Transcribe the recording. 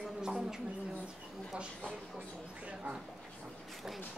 Что нужно сделать? Ну, Паша,